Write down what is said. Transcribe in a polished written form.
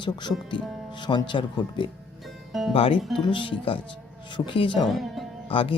শক্তি সঞ্চার ঘটবে। বাড়ির তুলসী গাছ শুকিয়ে যাওয়ার আগে।